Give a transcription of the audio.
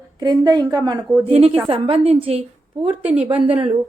క్రింద ఇంకా మనకు దీనికి సంబంధించి పూర్తి నిబంధనలు.